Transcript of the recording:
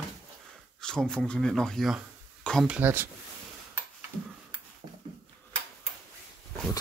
Strom funktioniert noch hier komplett. Gut.